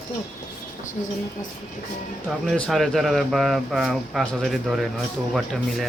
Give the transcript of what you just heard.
তো সেই জন্য কাজ করতে পারি না। তো আপনি 4,500 বা 5,000-ই ধরেন, হয়তো ওভারটা মিলে।